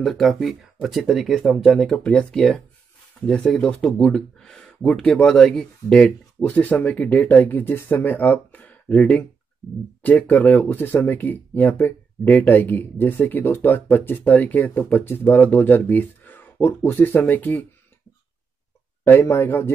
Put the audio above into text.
अंदर काफ़ी अच्छे तरीके से समझाने का प्रयास किया है। जैसे कि दोस्तों गुड के बाद आएगी डेट, उसी समय की डेट आएगी जिस समय आप रीडिंग चेक कर रहे हो उसी समय की यहाँ पे डेट आएगी। जैसे कि दोस्तों आज 25 तारीख है तो 25/12/2020 और उसी समय की टाइम आएगा।